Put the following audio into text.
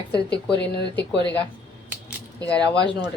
ತಿಕ್ಕೋರಿ, ಏನಾರು ತಿಕ್ಕೋರಿ. ಈಗ ಈಗ ಅವಾಜ್ ನೋಡ್ರಿ.